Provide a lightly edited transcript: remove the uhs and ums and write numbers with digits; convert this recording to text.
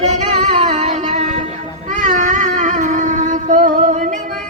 गाला कोण.